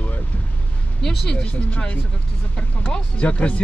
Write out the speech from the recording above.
Мне вообще здесь не нравится, как ты запарковался. Я красиво.